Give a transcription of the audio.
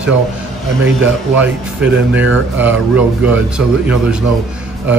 I made that light fit in there real good so that, you know, there's no